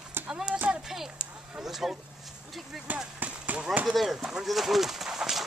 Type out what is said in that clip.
I'm almost out of paint. Well, let's hold it. Take a big run. Well, run to there. Run to the blue.